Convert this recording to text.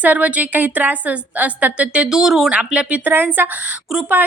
सर्व जे काही त्रास असतात तर ते दूर होऊन आपल्या पितरांचा कृपा.